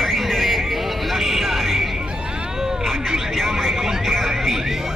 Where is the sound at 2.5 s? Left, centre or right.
Centre.